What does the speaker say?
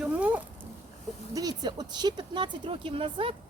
Чому, дивіться, от ще 15 років назад.